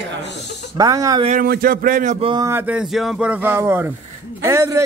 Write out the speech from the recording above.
Van a haber muchos premios, pongan atención, por favor. El